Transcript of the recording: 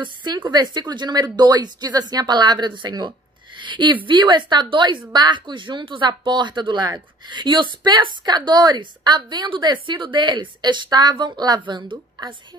5, versículo de número 2, diz assim a palavra do Senhor. E viu estar dois barcos juntos à porta do lago. E os pescadores, havendo descido deles, estavam lavando as redes.